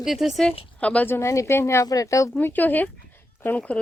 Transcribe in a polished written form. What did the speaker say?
દીધું છે. આ બાજુ નાની બહેને આપણે ટબ મૂક્યો છે ઘણું ખરું.